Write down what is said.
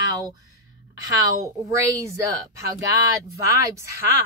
How raised up, how God vibes high.